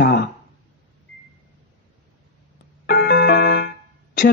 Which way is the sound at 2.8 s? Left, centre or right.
Left.